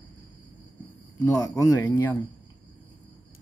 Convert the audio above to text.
Nọ có người anh em.